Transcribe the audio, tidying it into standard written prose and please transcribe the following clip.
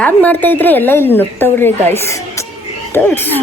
ಮಾಡ್ತಾ ಇದ್ರೆ ಎಲ್ಲ ಇಲ್ಲಿ ನುಗ್ತವ್ರೆ ಗಾಯ್ಸ್.